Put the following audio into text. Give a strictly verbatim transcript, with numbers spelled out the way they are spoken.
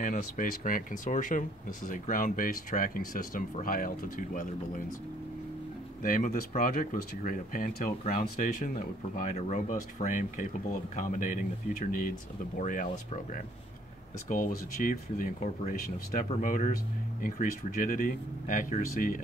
Space Grant Consortium. This is a ground-based tracking system for high-altitude weather balloons. The aim of this project was to create a pan-tilt ground station that would provide a robust frame capable of accommodating the future needs of the Borealis program. This goal was achieved through the incorporation of stepper motors, increased rigidity, accuracy,